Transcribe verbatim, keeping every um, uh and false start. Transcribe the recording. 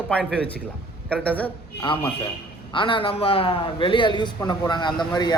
Point five வச்சுக்கலாம். கரெக்டாக sir? ஆமாம் சார். ஆனால் நம்ம வெளியால் யூஸ் பண்ண போகிறாங்க அந்த மாதிரி.